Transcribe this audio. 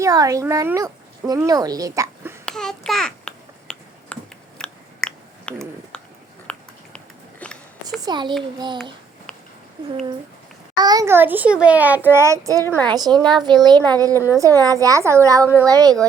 ယော်ရီမနုနနုလေးတော့ဟဲ့တာချစ်စရာလေးတွေပဲ။အားလုံးကိုကြည့်ရှုပေးတဲ့အတွက်ကျေးဇူးပါရှင်။နောက်ဗီဒီယိုမှာဒီလိုမျိုးစိတ်ဝင်စားစရာဆောက်ရာပုံလေးတွေကို